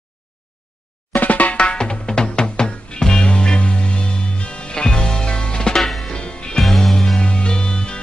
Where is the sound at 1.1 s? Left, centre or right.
Left.